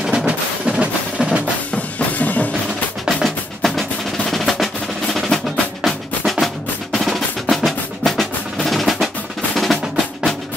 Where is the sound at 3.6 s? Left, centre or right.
Centre.